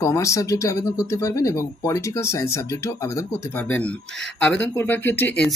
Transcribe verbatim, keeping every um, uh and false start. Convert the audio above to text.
Commerce সাবজেক্টে আবেদন করতে পারবেন এবং পলিটিক্যাল সায়েন্স সাবজেক্টেও আবেদন করতে পারবেন। আবেদন করবার ক্ষেত্রে।